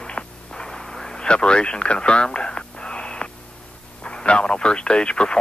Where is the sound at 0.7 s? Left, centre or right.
Centre.